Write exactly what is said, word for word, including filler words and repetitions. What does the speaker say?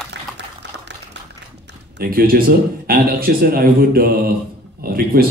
Thank you, Ajay sir. And Akshay sir, I would uh, request.